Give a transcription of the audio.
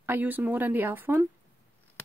I use more than the e.l.f. one.